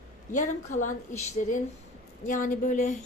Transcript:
Yarım kalan işlerin yani böyle.